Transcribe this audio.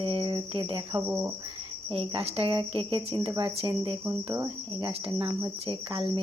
কে দেখাবো। এই গাছটাকে কে কে চিনতে পারছেন দেখুন তো, এই গাছটার নাম হচ্ছে।